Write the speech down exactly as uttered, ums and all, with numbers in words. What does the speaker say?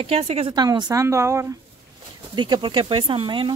¿Qué así que se están usando ahora? Di que porque pesan menos.